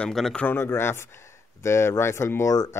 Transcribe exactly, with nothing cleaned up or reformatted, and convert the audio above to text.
I'm gonna chronograph the rifle more.